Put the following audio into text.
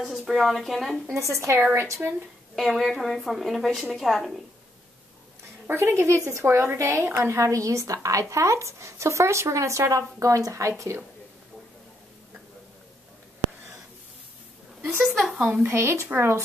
This is Brianna Kennon. And this is Kara Richmond. And we are coming from Innovation Academy. We're going to give you a tutorial today on how to use the iPads. So first we're going to start off going to Haiku. This is the home page where it'll